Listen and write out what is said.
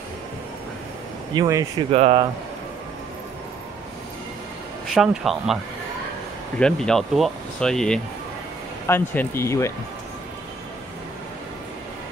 因为是个商场嘛，人比较多，所以安全第一位。